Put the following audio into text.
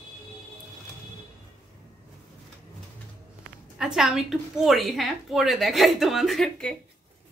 আচ্ছা আমি একটু পড়ি, হ্যাঁ পড়ে দেখাই তোমাদেরকে।